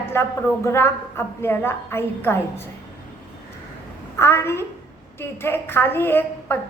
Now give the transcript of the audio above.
त्यातला प्रोग्राम आपल्याला ऐकायचा आहे आणि तिथे खाली एक.